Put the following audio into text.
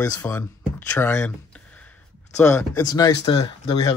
Always fun trying. It's nice that we have.